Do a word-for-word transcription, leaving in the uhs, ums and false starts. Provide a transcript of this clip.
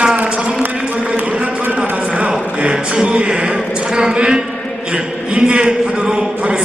자, 저분께는 저희가 연락처를 받아서요. 예, 추후에 차량을 예, 인계하도록 하겠습니다.